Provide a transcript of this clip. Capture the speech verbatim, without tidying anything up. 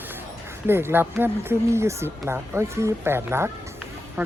เลขรับเงินคือมีอยู่สิบหลักเอ้ยคือแปดหลัก